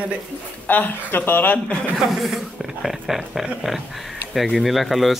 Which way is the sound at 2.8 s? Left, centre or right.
Centre.